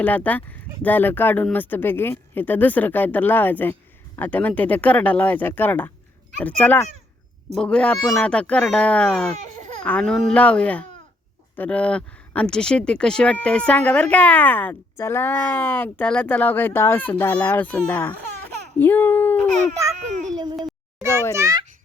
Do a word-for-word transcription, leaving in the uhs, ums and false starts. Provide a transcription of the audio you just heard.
आता झालं काढून मस्तपैकी. हे तर दुसरं काय तर लावायचं आहे. आता म्हणते ते करडा लावायचा आहे, करडा. तर चला बघूया आपण आता करडा आणून लावूया. तर अं, आमची शेती कशी वाटते सांगा बरं का. चला चला चला, काही इथं आळसुंदा आला, आळसुंदा यू टाकून दिले. गवारी.